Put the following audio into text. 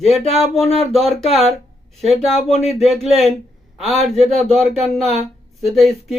যেটা আপনার দরকার সেটা আপনি দেখলেন, আর যেটা দরকার না সেটা স্কিপ।